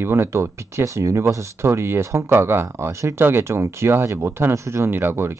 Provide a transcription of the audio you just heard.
이번에 또 BTS 유니버스 스토리의 성과가 실적에 조금 기여하지 못하는 수준이라고 이렇게.